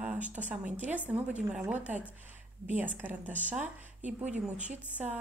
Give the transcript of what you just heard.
Что самое интересное, мы будем работать без карандаша и будем учиться.